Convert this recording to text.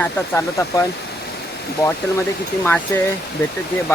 आता चालत आपण बॉटलमध्ये किती मासे भेटत ते.